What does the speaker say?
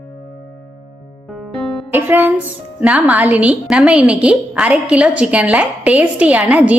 Hi friends, நான் மாலினி. நம்ம இன்னைக்கு 1/2 கிலோ சிக்கனில் டேஸ்டியான